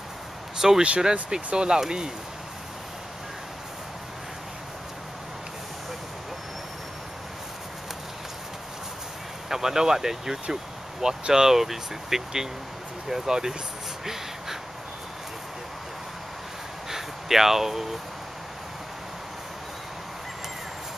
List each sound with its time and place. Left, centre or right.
0.6 s speech: centre
9.5 s speech: centre
16.9 s a sound: centre